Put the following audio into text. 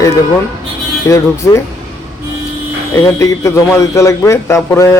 এই দেখুন ভিতরে ঢুকছি, এখানে টিকিটটা জমা দিতে লাগবে, তারপরে।